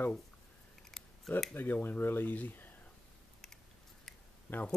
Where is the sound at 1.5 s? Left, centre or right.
Left.